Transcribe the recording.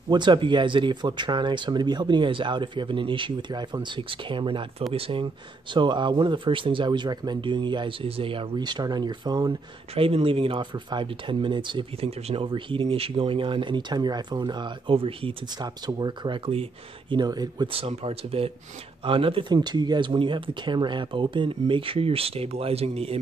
What's up, you guys? Eddie at Fliptroniks. I'm going to be helping you guys out if you're having an issue with your iPhone 6 camera not focusing. So one of the first things I always recommend doing, you guys, is a restart on your phone. Try even leaving it off for 5 to 10 minutes if you think there's an overheating issue going on. Anytime your iPhone overheats, it stops to work correctly, you know, with some parts of it. Another thing too, you guys, when you have the camera app open, make sure you're stabilizing the image.